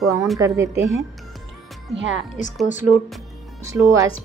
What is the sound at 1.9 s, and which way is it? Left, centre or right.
Speech, right.